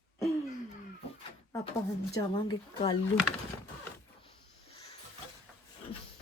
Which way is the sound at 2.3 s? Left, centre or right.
Centre.